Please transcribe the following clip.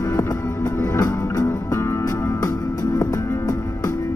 (no speech)